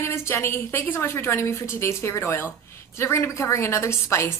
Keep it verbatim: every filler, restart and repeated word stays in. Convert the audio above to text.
My name is Jenny. Thank you so much for joining me for today's favorite oil. Today we're going to be covering another spice.